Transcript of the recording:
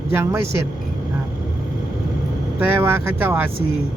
ยังไม่เสร็จนะครับ แต่ว่าเขาเจ้าอาจสิ